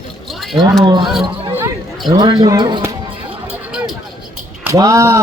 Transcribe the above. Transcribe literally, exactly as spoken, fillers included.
ఎవరు ఎవరండి? వా.